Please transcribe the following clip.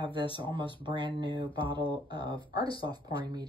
I have this almost brand new bottle of Artistloft pouring medium.